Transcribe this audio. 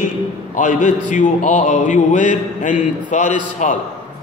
I bet you were in Faris Hall.